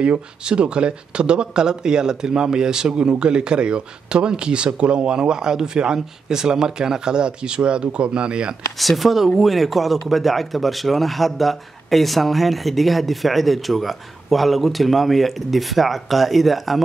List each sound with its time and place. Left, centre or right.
0.0 s speech: right
8.7 s a man's voice: centre